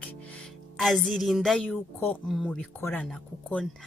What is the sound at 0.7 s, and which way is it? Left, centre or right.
A woman's voice, centre.